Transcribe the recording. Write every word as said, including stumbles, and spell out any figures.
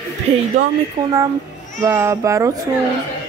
پیدا می‌کنم و براتون.